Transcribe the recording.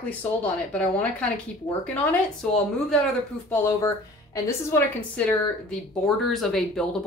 Sold on it, but I want to kind of keep working on it, so I'll move that other Poofball over, and this is what I consider the borders of a buildable